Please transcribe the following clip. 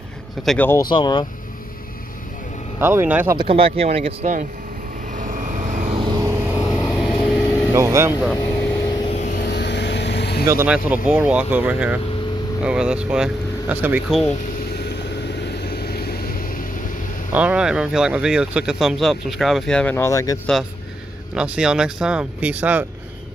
It's gonna take the whole summer, huh? That'll be nice. I'll have to come back here when it gets done. November. Build a nice little boardwalk over here. Over this way. That's gonna be cool. Alright, remember if you like my videos, click the thumbs up, subscribe if you haven't, and all that good stuff. And I'll see y'all next time. Peace out.